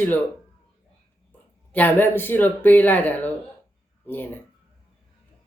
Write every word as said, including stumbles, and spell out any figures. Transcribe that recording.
လို့ပြန်မဲ့မရှိလို့ပေးလိုက်တယ်လို့မြင်တယ်။